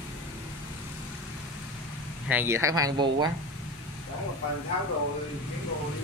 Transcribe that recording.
Hàng gì thấy hoang vu quá. Một phần tháo đồ.